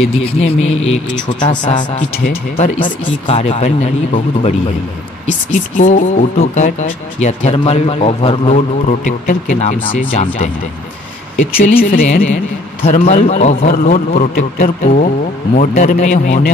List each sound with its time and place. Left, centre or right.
0.9 s speech: centre
11.5 s speech: left